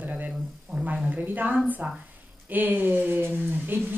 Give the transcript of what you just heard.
Per avere ormai una gravidanza e di